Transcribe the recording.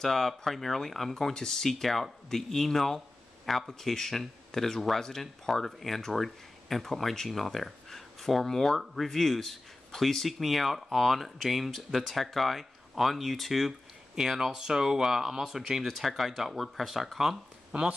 Primarily, I'm going to seek out the email application that is resident part of Android and put my Gmail there. For more reviews, please seek me out on James the Tech Guy on YouTube, and also I'm also jamesthetechguy.wordpress.com. I'm also